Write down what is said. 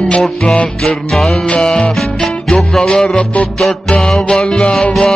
A hacer nada. Yo cada rato sacaba la